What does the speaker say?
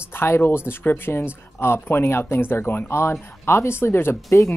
Titles, descriptions, pointing out things that are going on. Obviously, there's a big